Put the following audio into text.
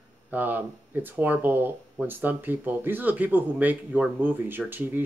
It's horrible when stunt people, these are the people who make your movies, your TV